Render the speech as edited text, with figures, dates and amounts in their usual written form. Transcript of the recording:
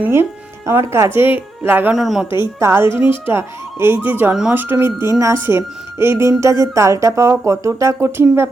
নিয়ে আমার কাজে লাগানোর মতো। এই তাল জিনিসটা, এই যে জন্মাষ্টমীর দিন আসে, এই দিনটা যে তালটা পাওয়া কতটা কঠিন ব্যাপার।